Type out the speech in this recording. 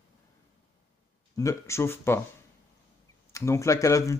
Ne chauffe pas. Donc la Call of